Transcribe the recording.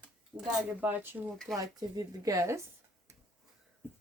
Далі бачимо плаття від Guess.